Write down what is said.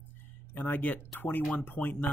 And I get 21.9.